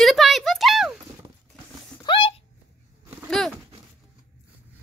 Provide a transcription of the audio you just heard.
To the pipe, let's go! Hide!